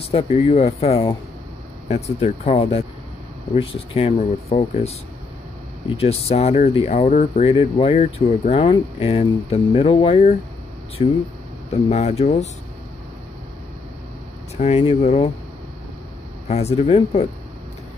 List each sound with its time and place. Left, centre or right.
0.1 s speech: left
5.9 s speech: left
14.6 s speech: left
16.4 s speech: left